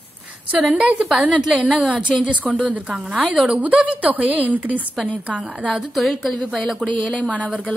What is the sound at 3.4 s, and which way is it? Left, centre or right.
A woman's voice, right.